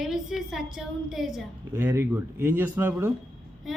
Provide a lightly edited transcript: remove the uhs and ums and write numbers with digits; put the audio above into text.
ABC Satyam Teja. Very good. ఏం చేస్తున్నావు ఇప్పుడు?